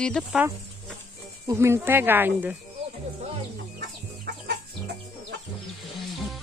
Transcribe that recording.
Para os meninos pegar ainda.